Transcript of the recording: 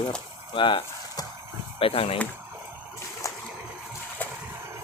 ครับว่า ไปทางไหน